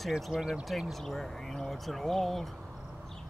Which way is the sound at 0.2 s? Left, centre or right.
Centre.